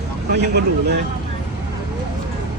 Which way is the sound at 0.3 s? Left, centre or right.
Right.